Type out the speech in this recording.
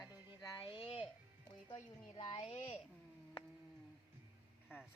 ยูนิไลท์ปุ๋ยก็ยูนิไลท์ อืม ค่ะ